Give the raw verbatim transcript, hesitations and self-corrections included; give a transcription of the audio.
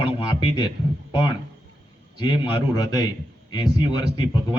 પણ હું આપી દેત, પણ જે મારું હૃદય એંસી વર્ષથી ભગવાન.